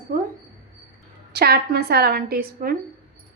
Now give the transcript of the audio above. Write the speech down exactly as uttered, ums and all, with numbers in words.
Chaat masala one teaspoon.